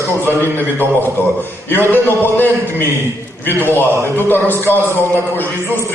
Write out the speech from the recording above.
Взагалі невідомо хто. І один опонент мій від влади тут розказував на кожній зустрічі.